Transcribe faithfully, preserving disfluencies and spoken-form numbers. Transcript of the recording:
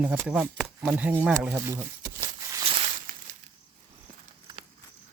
นะครับ แต่ว่ามันแห้งมากเลยครับดูครับ